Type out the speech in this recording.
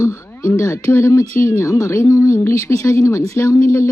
എന്റെ ആറ്റുകാലമ്മച്ചി, ഞാൻ പറയുന്നൊന്നും ഇംഗ്ലീഷ് പിശാചിന് മനസ്സിലാവുന്നില്ലല്ലോ.